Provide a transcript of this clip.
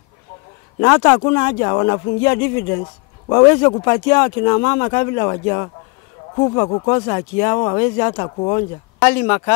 Na hata hakuna haja wanafungia dividends, waweze kupatia wakina mama kabla waja kufa kukosa haki yao, waweze hata kuonja.